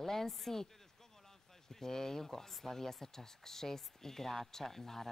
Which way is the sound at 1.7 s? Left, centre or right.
Centre.